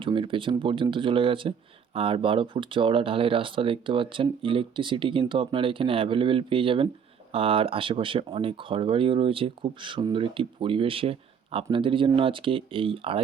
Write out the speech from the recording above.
জমির পেছন পর্যন্ত চলে গেছে। আর 12 ফুট চওড়া ঢালাই রাস্তা দেখতে পাচ্ছেন। ইলেকট্রিসিটি কিন্তু আপনারা এখানে অ্যাভেলেবেল পেয়ে যাবেন। আর আশেপাশে অনেক ঘরবাড়িও রয়েছে। খুব সুন্দর একটি পরিবেশে আপনাদের জন্য আজকে এই 2.5।